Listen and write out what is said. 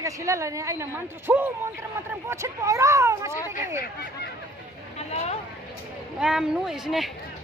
ꯁꯤꯜꯍꯜꯂꯅꯤ ꯑꯩꯅ ꯃꯟꯇ꯭ꯔ ꯁꯨ ꯃꯟꯇ꯭ꯔ ꯃꯟꯇ꯭ꯔ ꯄꯣꯠ ꯁꯤꯠꯄ ꯑꯣꯏꯔꯣ ꯉꯁꯤꯗꯒꯤ। ꯃꯌꯥꯝ ꯅꯣꯛꯏꯁꯤꯅꯦ।